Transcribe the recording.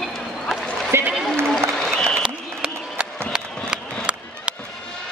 背番号。